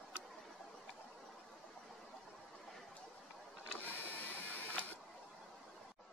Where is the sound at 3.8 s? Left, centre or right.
Left.